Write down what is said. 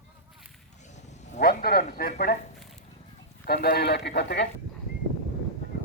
1 run ಸೇರ್ಪಡೆ ಕಂದಾಯ ಇಲಾಖೆ ಖಾತೆಗೆ.